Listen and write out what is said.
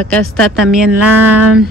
Acá está también la